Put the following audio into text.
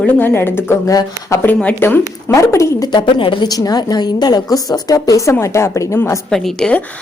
ஒழுங்கா நடந்துக்கோங்க. அப்படி மட்டும் மறுபடியும் இந்த தப்பு நடந்துச்சுன்னா நான் இந்த அளவுக்கு சாஃப்டா பேச மாட்டேன் அப்படின்னு மஸ்ட் பண்ணிட்டு.